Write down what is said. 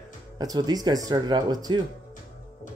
That's what these guys started out with too.